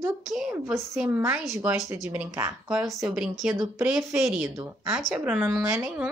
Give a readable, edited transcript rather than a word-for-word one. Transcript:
Do que você mais gosta de brincar? Qual é o seu brinquedo preferido? Ah, tia Bruna, não é nenhum.